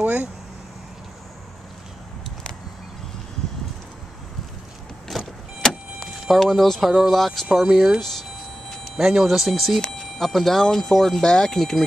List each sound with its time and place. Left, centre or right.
0.0 s vehicle: right
5.1 s vehicle: centre
6.0 s speech: centre
8.0 s a sound: centre
9.0 s speech: centre
9.8 s speech: centre